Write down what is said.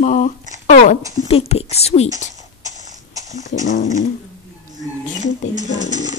Small. Oh, a big pig. Sweet. Okay, now I need two big pigs.